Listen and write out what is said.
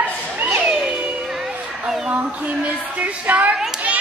Along came Mr. Shark.